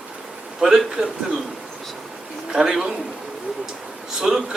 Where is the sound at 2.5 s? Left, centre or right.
Centre.